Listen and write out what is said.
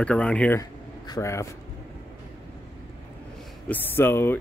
Around here. Crap. It's so